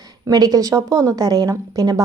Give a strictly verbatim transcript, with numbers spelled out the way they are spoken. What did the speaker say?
Medical shop ഒന്ന് തിരയണം. പിന്നെ.